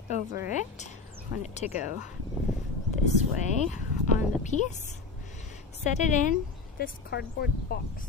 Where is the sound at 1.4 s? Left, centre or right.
Centre.